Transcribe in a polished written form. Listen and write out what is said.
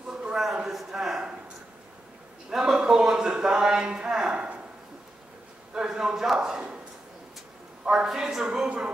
Look around this town. Nemacolin's a dying town. There's no jobs here. Our kids are moving